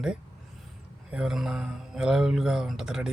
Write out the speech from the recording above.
ఎవరన్నా అవైలబుల్గా ఉంటుంది, రెడీ.